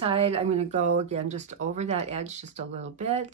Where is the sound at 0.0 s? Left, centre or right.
Centre.